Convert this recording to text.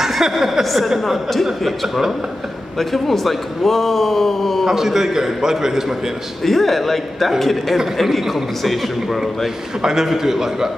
Sending out dick pics, bro. Like, everyone's like, whoa. How's your day going? By the way, here's my penis. Yeah, like, that could end any conversation, bro. Like, I never do it like that.